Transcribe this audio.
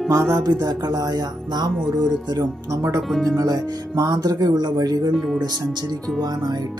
മാതാപിതാക്കളായ നാം ഓരോരുത്തരും നമ്മുടെ കുഞ്ഞുങ്ങളെ മാതൃകയുള്ള വഴികളിലൂടെ സഞ്ചരിക്കുവാനായിട്ട്.